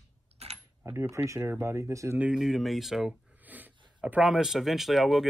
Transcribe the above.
I do appreciate everybody. This is new to me, so I promise eventually I will get